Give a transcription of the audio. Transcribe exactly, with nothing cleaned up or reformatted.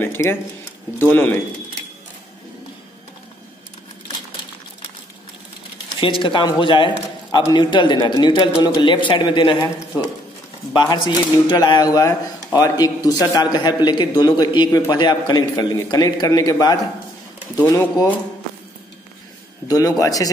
ठीक है, दोनों में फेज का काम हो जाए। अब न्यूट्रल देना है, तो न्यूट्रल दोनों को लेफ्ट साइड में देना है। तो बाहर से ये न्यूट्रल आया हुआ है और एक दूसरा तार का हेल्प लेके दोनों को एक में पहले आप कनेक्ट कर लेंगे। कनेक्ट करने के बाद दोनों को दोनों को अच्छे से।